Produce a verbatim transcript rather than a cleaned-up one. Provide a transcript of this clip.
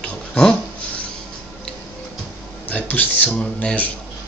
Dobro. A? Daj, pusti samo nežno.